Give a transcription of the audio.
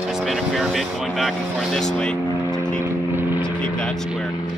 I spent a fair bit going back and forth this way to keep that square.